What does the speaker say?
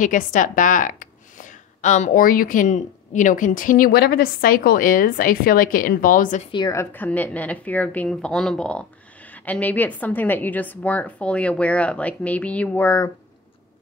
Take a step back. Or you can, you know, continue whatever the cycle is. I feel like it involves a fear of commitment, a fear of being vulnerable. And maybe it's something that you just weren't fully aware of. Like maybe you were